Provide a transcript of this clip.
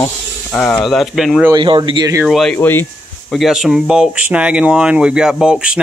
That's been really hard to get here lately. We got some bulk snagging line. We've got bulk